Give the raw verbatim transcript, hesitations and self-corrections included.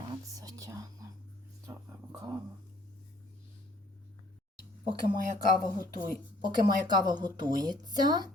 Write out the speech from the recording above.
Так, затягнемо. Зробимо каву. Поки моя кава готує, поки моя кава готується,